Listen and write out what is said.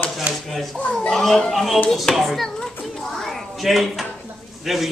Apologize, guys. I'm awful sorry. Jay, there we